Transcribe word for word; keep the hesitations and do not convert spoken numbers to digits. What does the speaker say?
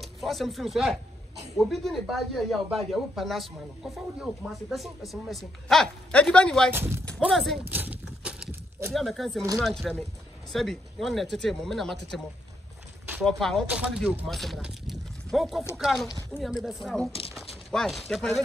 Fa asɛm firi so ɛ. Obi di ne baagye ɛyɛ a ɔbaagye wo pa n'asoma no. Kɔfa wo deɛ wɔ Kumase bɛsen bɛsen bɛsen. Ɛ ɛdi bɛ ni wae. Mo bɛsen. Obi a mɛka nsɛm hunu ankyerɛ me. Sɛbi, wɔn na ɛtete mo, me na matete mo. Sɛ ɔpa a ɔnkɔfa ne deɛ wɔ Kumase mmra. Monkɔfo kaa no, wo nua mebɛsra wo. Why? Yɛpɛ.